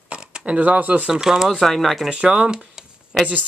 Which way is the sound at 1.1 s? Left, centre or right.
Centre.